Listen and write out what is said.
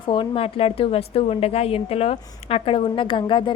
Phone మాట్లాడుతూ వస్తూ ఉండగా ఇంతలో అక్కడ ఉన్న గంగాధర్.